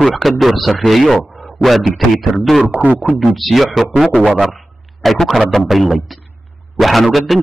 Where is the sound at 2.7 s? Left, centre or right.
Right.